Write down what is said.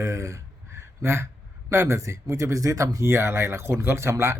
นะนั่นน่ะสิมึงจะไปซื้อทำเฮียอะไรล่ะคนเขาชำระ